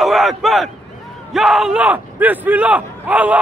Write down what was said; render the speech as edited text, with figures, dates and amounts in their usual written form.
Ekber. Ya Allah, Bismillah, Allah.